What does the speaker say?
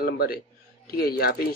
Number है, ठीक है। यहाँ पे।